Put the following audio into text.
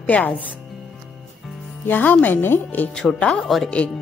प्याज, यहाँ मैंने एक छोटा और एक